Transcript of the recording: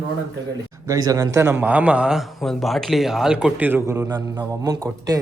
ನೋಡೋಣ ತಗೊಳ್ಳಿ ಗೈಸ್. ಹಂಗಂತ ನಮ್ಮ ಮಾಮ ಒಂದು ಬಾಟ್ಲಿ ಹಾಲು ಕೊಟ್ಟಿರು ಗುರು, ನಾನು ನಮ್ಮ ಅಮ್ಮಂಗೆ ಕೊಟ್ಟೆ.